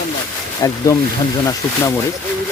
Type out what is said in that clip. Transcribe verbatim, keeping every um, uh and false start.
একদম ঝনঝনা শুকনা মরিচ।